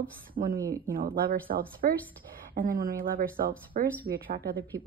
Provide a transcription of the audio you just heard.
When we, love ourselves first, and then when we love ourselves first, we attract other people.